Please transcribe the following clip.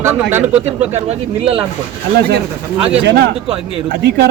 ನನಗೆ ಗೊತ್ತಿರೋ ಪ್ರಕಾರವಾಗಿ ನಿಲ್ಲಲ್ಲ ಅನ್ಕೊಂಡು. ಅಲ್ಲ ಸರ್, ಹಾಗೆ ಜನ ಮುಂದಕ್ಕೂ ಹಂಗೆ ಇರುತ್ತೆ. ಅಧಿಕಾರ.